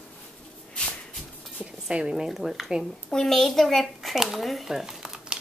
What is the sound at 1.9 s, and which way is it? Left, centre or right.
A child's voice, centre.